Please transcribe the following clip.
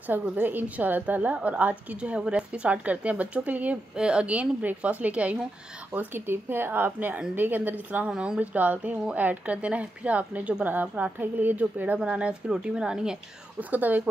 अच्छा गुजरे इंशाअल्लाह ताला। और आज की जो है वो रेसिपी स्टार्ट करते हैं। बच्चों के लिए अगेन ब्रेकफास्ट लेके आई हूँ और उसकी टिप है, आपने अंडे के अंदर जितना हम नमक मिर्च डालते हैं वो ऐड कर देना है। फिर आपने जो पराठा के लिए जो पेड़ा बनाना है, उसकी रोटी बनानी है, उसको तवे।